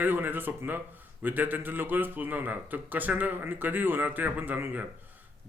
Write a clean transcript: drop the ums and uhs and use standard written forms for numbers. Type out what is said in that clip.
होण्याचं स्वप्न विद्यार्थ्यांचं लवकरच पूर्ण होणार. तर कशानं आणि कधी होणार ते आपण जाणून घ्या.